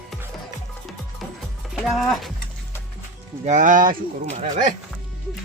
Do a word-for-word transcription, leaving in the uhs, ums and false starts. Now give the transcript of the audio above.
અલ્યા, જા, શું કરું મારે હવે?